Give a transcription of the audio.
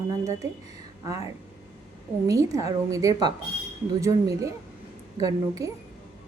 মহানন্দাতে। আর উমিদ আর উমিদের পাপা দুজন মিলে গন্নুকে।